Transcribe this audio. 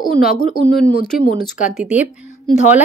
ও নগর উন্নয়ন মন্ত্রী মনোজ কান্তি দেব, ধলাই।